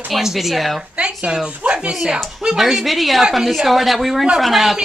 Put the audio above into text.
And video. Thank you. What video? There's video from the store that we were in front of.